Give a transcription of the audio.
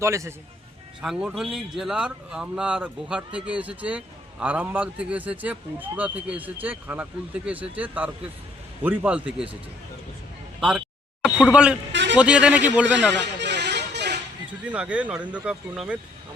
দল এসেছে? সাংগঠনিক জেলার আপনার গোঘাট থেকে এসেছে, আরামবাগ থেকে এসেছে, পুরশুড়া থেকে এসেছে, খানাকুল থেকে এসেছে, তারকেশ হরিপাল থেকে এসেছে। তার ফুটবল প্রতিযোগিতা নিয়ে কি বলবেন দাদা? কিছুদিন আগে নরেন্দ্র কাপ টুর্নামেন্ট।